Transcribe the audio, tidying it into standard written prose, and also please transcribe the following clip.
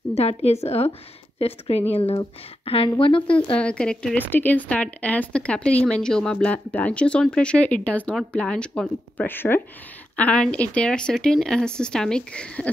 That is a fifth cranial nerve. And one of the characteristic is that as the capillary hemangioma blanches on pressure, it does not blanch on pressure. And if there are certain systemic